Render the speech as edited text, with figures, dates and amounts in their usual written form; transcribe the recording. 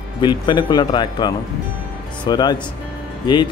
വിൽപ്പനക്കുള്ള ട്രാക്ടറാണ് Swaraj.